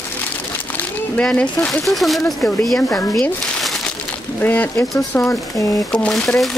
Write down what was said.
Vean, estos son de los que brillan también. Vean, estos son como en 3D.